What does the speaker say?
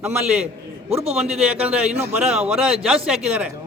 ನಮ್ಮಲ್ಲಿ ಹುರುಪು ಬಂದಿದೆ. ಯಾಕಂದರೆ ಇನ್ನೂ ಹೊರ ಜಾಸ್ತಿ ಹಾಕಿದ್ದಾರೆ.